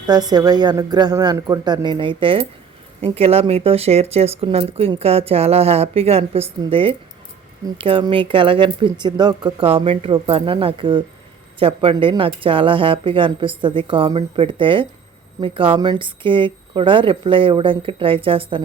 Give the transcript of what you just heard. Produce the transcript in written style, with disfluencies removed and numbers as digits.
శివయ్య అనుగ్రహమే అనుకుంటాను నేనైతే. ఇంక ఇలా మీతో షేర్ చేసుకున్నందుకు ఇంకా చాలా హ్యాపీగా అనిపిస్తుంది. ఇంకా మీకు ఎలాగనిపించిందో ఒక కామెంట్ రూపాన నాకు చెప్పండి. నాకు చాలా హ్యాపీగా అనిపిస్తుంది కామెంట్ పెడితే. మీ కామెంట్స్కి కూడా రిప్లై ఇవ్వడానికి ట్రై చేస్తాను.